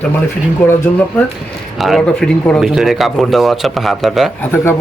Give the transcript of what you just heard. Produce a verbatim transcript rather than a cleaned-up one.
এটা মানে ফিটিং করার জন্য আপনার আর গলাটা ফিটিং করার জন্য ভিতরে কাপড় দেওয়া আছে আপনার হাতাটা। হাতে কাপড়।